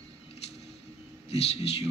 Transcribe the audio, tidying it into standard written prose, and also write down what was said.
This is your